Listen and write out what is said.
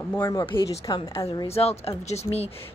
More and more pages come as a result of just me.